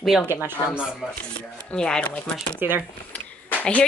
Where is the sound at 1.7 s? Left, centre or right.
Centre.